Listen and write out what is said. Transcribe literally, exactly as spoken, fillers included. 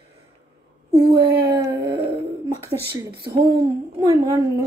و ما قدرتش نلبسهم. المهم.